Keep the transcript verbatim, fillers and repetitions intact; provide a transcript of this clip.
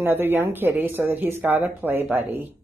Another young kitty so that he's got a play buddy.